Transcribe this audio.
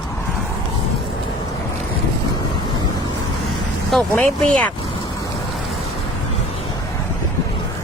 ตกไม่เปียก